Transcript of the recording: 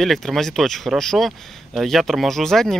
Велик тормозит очень хорошо. Я торможу задним.